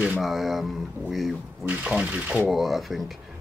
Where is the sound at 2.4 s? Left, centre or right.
Centre.